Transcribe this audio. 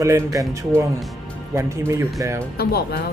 มาเล่นกันช่วงวันที่ไม่หยุดแล้ว ต้องบอกว่า